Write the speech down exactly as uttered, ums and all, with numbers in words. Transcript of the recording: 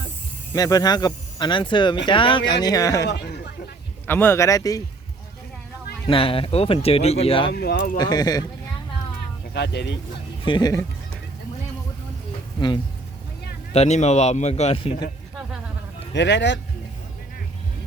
แม่นเพิ่นหากับอันนั้นเซอร์มิจ้าอันนี้ฮะเอาเมื่อก็ได้ติน่ะโอ้เพิ่นเจอดีอีแล้ว บ่บ่ ค่าใจดี อืมตอนนี้มาวอร์มมาก่อน เด็ดเด็ดเด็ด